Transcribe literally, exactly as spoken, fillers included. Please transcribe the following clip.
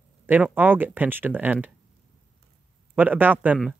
They don't all get pinched in the end. What about them?